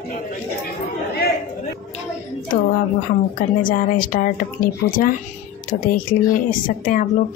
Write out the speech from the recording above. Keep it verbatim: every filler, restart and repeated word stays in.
तो अब हम करने जा रहे हैं स्टार्ट अपनी पूजा। तो देख लिए सकते हैं आप लोग।